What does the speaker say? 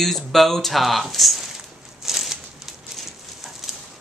Use Botox.